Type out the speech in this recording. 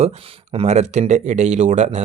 മരത്തിന്റെ ഇടയിലൂടെ.